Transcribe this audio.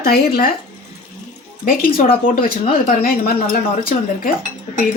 தயிரில் baking soda போட்டு வச்சுருந்தோம். அது பாருங்கள், இந்த மாதிரி நல்லா நுரைச்சி வந்திருக்கு. இப்போ இது